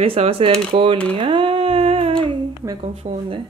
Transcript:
Es a base de alcohol y ay, me confunde.